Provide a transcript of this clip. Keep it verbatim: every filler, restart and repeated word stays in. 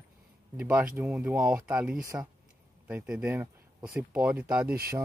Debaixo de, um, de uma hortaliça, tá entendendo? Você pode estar deixando.